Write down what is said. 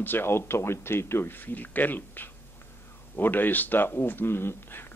Sie Autorität durch viel Geld? Oder ist da oben